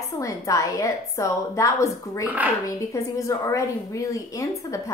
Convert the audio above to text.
Excellent diet, so that was great for me because he was already really into the